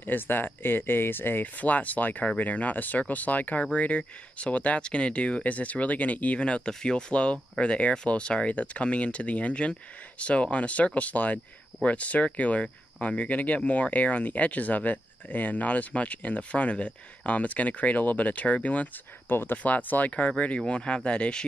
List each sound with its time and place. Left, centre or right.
0.0 s speech: left
1.6 s speech: left
19.2 s speech: left
19.6 s speech: left